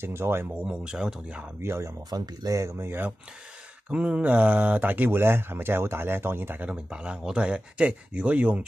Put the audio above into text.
正所謂冇夢想同條鹹魚有任何分別咧？咁樣樣。咁大機會咧，係咪真係好大咧？當然大家都明白啦。我都係即係如果要用。